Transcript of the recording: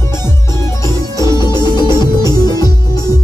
(no speech)